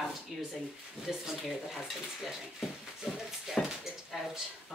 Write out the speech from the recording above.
Using this one here that has been splitting. So let's get it out.